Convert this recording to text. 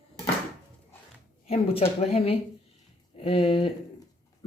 Hem bıçakla hem.